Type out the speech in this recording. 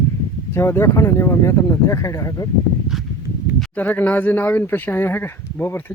જેવા દેખાણો ને એવા મેં તમને દેખાડ્યા આગળ. દરેક નાજીને આવીને પછી અહીંયા હે કે બપોર થઈ.